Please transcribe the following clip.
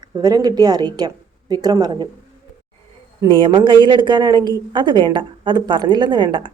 വിവരം കിട്ടിയാൽ അറിയിക്കാം, വിക്രം പറഞ്ഞു. നിയമം കയ്യിലെടുക്കാനാണെങ്കിൽ അത് വേണ്ട, അത് പറഞ്ഞില്ലെന്ന് വേണ്ട.